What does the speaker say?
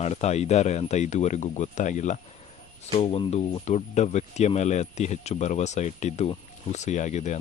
ಮಾಡ್ತಾ ಇದ್ದಾರೆ ಅಂತ ಇದುವರೆಗೂ ಗೊತ್ತಾಗಿಲ್ಲ. ಸೊ ಒಂದು ದೊಡ್ಡ ವ್ಯಕ್ತಿಯ ಮೇಲೆ ಅತಿ ಹೆಚ್ಚು ಭರವಸೆ ಇಟ್ಟಿದ್ದು ಹುಸಿಯಾಗಿದೆ.